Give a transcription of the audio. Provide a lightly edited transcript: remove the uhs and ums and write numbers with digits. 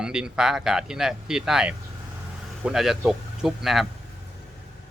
ดินฟ้าอากาศที่ใต้ ฝนอาจจะตกชุกนะครับ